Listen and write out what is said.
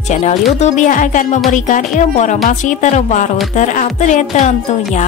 Channel YouTube yang akan memberikan informasi terbaru terupdate tentunya.